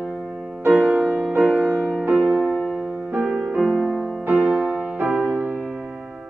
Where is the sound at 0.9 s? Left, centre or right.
Right.